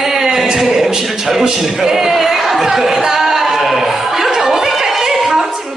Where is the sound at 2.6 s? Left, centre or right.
Centre.